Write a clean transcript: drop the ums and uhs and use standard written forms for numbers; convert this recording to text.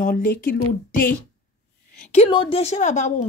Lé kí ló dé? Kí ló dé? Ṣé bàbá wo?